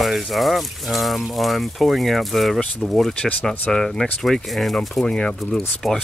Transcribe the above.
Those are. I'm pulling out the rest of the water chestnuts next week, and I'm pulling out the little spice.